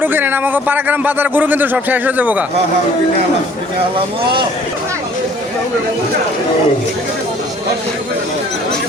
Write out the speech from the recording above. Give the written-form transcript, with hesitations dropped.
গরু কেনেন, আমাকে পাড়াগ্রাম বাজার গরু কিন্তু সব শেষ হয়ে যাবো গা। কিনে আলাম, কিনে আলাম।